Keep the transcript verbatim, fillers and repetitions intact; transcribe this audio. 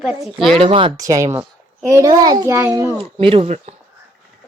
ఏడవ అధ్యాయము. ఏడవ అధ్యాయము. మీరు.